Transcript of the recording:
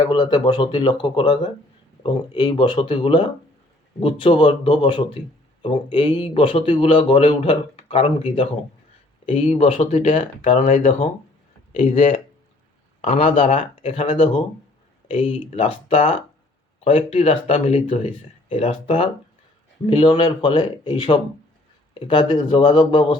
জায়গাগুলোতে বসতি লক্ষ্য করা যায় এবং এই বসতিগুলা গুচ্ছবদ্ধ বসতি। এবং এই বসতিগুলা গড়ে ওঠার কারণ কি দেখো, এই বসতিটা কারণ এই দেখো, এই যে আনাদাঁড়া, এখানে দেখো এই রাস্তা, কয়েকটি রাস্তা মিলিত হয়েছে। এই রাস্তার মিলনের ফলে এইসব একাধিক যোগাযোগ ব্যবস্থা।